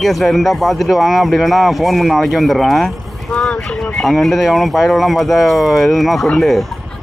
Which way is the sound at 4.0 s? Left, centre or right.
Centre.